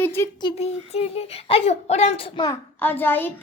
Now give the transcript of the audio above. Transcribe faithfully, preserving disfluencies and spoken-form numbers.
Çocuk gibi tüylü. Acı oradan tutma. Acayip.